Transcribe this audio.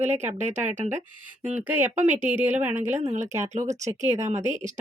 Update ആയിട്ടുണ്ട്. നിങ്ങൾക്ക് എപ്പം മെറ്റീരിയൽ വേണമെങ്കിലും നിങ്ങൾ കാറ്റലോഗ് ചെക്ക് ചെയ്താൽ മതി. ഇഷ്ടം.